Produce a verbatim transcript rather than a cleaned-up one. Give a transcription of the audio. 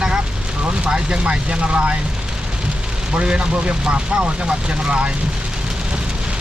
นะครับถนนสายเชียงใหม่เชียงราย บริเวณอำเภอเวียงป่าเป้าจังหวัดเชียงราย